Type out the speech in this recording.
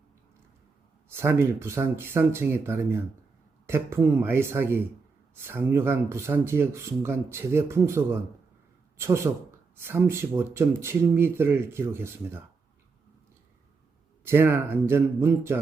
3일 부산 기상청에 따르면 태풍 마이삭이 상륙한 부산 지역 순간 최대 풍속은 초속 35.7m를 기록했습니다. 재난안전문자.